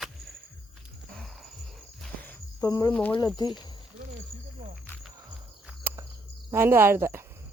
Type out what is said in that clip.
അപ്പം നമ്മൾ മുകളിലെത്തി. അതിന്റെ താഴത്തെ.